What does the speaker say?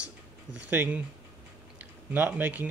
The thing not making